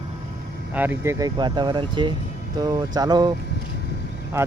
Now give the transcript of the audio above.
આ રીતે કંઈક વાતાવરણ છે. તો ચાલો. આ.